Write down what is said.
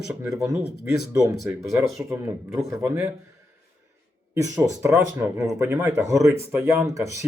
Щоб не рванув весь дом цей, бо зараз що там, ну, вдруг рване. І що, страшно, ну ви розумієте, горить стоянка, всі.